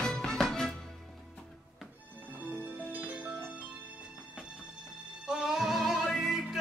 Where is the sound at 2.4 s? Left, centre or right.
Right.